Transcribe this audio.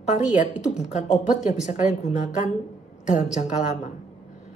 Pariet itu bukan obat yang bisa kalian gunakan dalam jangka lama.